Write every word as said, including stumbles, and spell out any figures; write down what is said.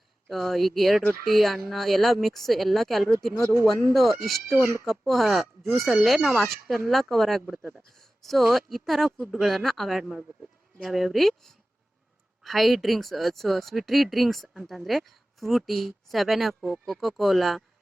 ಈಗ ಎರಡು ರೊಟ್ಟಿ, ಅನ್ನ ಎಲ್ಲ ಮಿಕ್ಸ್ ಎಲ್ಲ ಕ್ಯಾಲ್ರಿ ತಿನ್ನೋದು ಒಂದು ಇಷ್ಟು ಒಂದು ಕಪ್ಪು ಜ್ಯೂಸಲ್ಲೇ ನಾವು ಅಷ್ಟೆಲ್ಲ ಕವರ್ ಆಗಿಬಿಡ್ತದೆ. ಸೊ ಈ ಥರ ಫುಡ್ಗಳನ್ನು ಅವಾಯ್ಡ್ ಮಾಡಬೇಕು. ಯಾವ್ಯಾವ ರೀ? High drinks, so sweetery drinks ಅಂತಂದರೆ Frooti, seven up, Coca Cola.